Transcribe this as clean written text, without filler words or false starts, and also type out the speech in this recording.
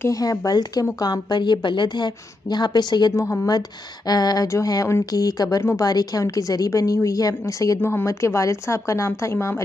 हैं बल्द के मुकाम पर, ये बलद है। यहाँ पे सैयद मोहम्मद जो हैं उनकी कब्र मुबारक है, उनकी ज़री बनी हुई है। सैयद मोहम्मद के वालिद साहब का नाम था इमाम।